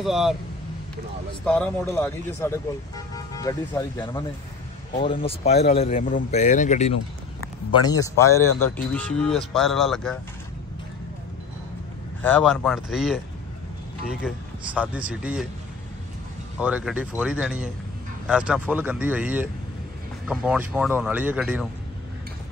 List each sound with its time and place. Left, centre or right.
0.0 s speech: centre
1.4 s speech: centre
4.9 s speech: centre
5.5 s speech: left
7.8 s speech: centre
12.2 s speech: centre
16.5 s speech: centre